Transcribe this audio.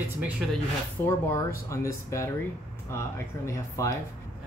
To make sure that you have 4 bars on this battery, I currently have 5.